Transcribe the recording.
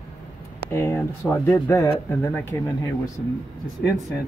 And so I did that, and then I came in here with this incense.